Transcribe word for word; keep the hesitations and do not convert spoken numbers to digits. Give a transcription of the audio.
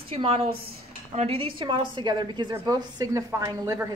Two models, I'm gonna do these two models together because they're both signifying liver.